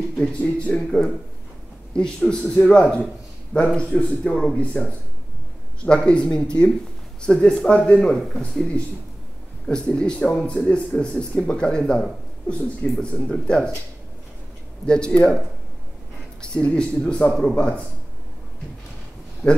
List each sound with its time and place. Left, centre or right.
0.2 s speech: centre
5.9 s speech: centre
8.1 s speech: centre
9.7 s speech: centre
14.9 s speech: centre
16.3 s speech: centre
19.4 s speech: centre